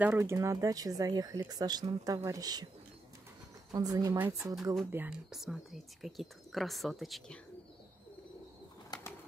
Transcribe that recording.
Дороге на дачу заехали к Сашиному товарищу. Он занимается вот голубями. Посмотрите, какие тут красоточки.